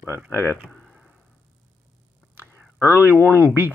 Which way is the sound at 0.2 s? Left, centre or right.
Right.